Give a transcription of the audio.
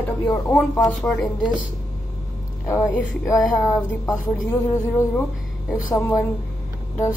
Set up your own password in this. If I have the password 0000, if someone does